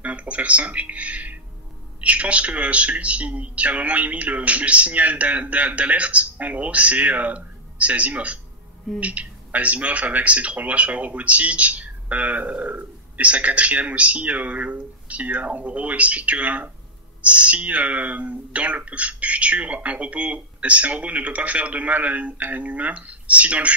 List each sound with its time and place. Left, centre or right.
0.0 s a man's voice: right